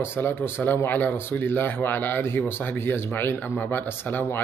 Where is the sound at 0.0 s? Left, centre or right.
Left.